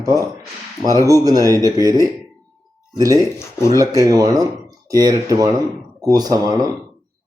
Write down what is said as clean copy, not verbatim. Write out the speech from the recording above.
അപ്പോൾ മർഗൂഗ് എന്നാണ് അതിന്റെ പേര്. ഇതിൽ ഉരുളക്കിഴങ്ങ് വേണം, കേരറ്റ് വേണം, കൂസ വേണം.